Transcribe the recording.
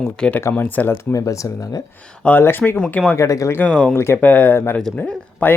அவங்க கேட்ட கமெண்ட்ஸ் எல்லாத்துக்குமே பதில் சொல்லியிருந்தாங்க. லக்ஷ்மிக்கு முக்கியமாக கேட்ட கேள்விக்கும் உங்களுக்கு எப்போ மேரேஜ் அப்படின்னு பையன்.